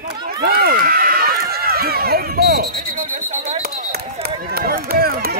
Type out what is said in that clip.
Go. Hold the ball. There you go. That's all right. First down.